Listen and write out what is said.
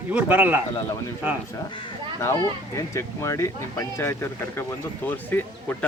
ಇವ್ರು ಬರಲ್ಲ. ಅಲ್ಲ ಅಲ್ಲ, ಒಂದು ನಿಮಿಷ, ಒಂದು ನಿಮಿಷ. ನಾವು ಏನು ಚೆಕ್ ಮಾಡಿ ನಿಮ್ಮ ಪಂಚಾಯತಿಯವ್ರು ಕರ್ಕೊಬಂದು ತೋರಿಸಿ ಕೊಟ್ಟ.